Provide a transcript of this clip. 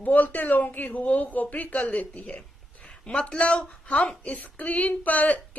बोलते लोगों की हूबहू कॉपी कर लेती है। मतलब हम स्क्रीन पर।